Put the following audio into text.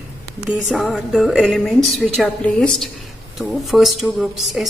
These are the elements which are placed. So first two groups,